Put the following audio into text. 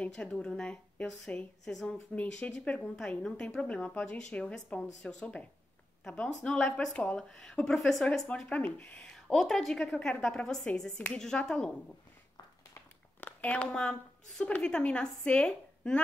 Gente, é duro, né? Eu sei. Vocês vão me encher de pergunta aí, não tem problema, pode encher, eu respondo se eu souber. Tá bom? Se não, eu levo pra escola. O professor responde pra mim. Outra dica que eu quero dar pra vocês, esse vídeo já tá longo. É uma super vitamina C.